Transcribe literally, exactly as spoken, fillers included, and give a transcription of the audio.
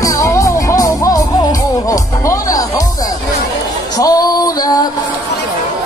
Hold, hold, hold, hold, hold, hold. Hold up, hold up. Hold up.